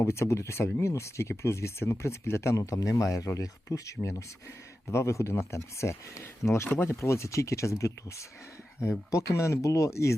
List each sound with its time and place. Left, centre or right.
0.0 s speech: left